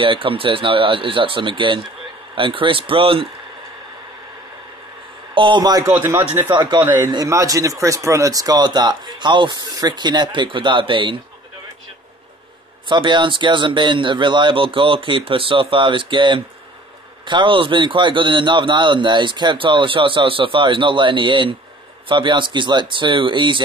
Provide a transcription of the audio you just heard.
Commentators now is actually McGinn. And Chris Brunt. Oh my god, imagine if that had gone in. Imagine if Chris Brunt had scored that. How freaking epic would that have been? Fabianski hasn't been a reliable goalkeeper so far this game. Carroll's been quite good in the Northern Ireland there. He's kept all the shots out so far. He's not let any in. Fabianski's let two easy.